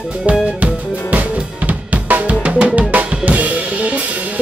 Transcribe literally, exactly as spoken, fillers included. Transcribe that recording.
(no speech)